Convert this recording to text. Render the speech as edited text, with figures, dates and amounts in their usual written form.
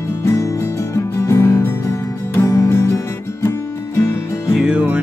You and